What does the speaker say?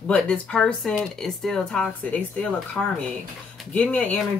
But this person is still toxic. They still a karmic. Give me an energy.